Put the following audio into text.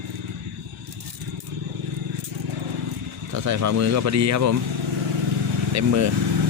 ถ้าใส่ฝ่ามือก็พอดีครับผม เต็มมือ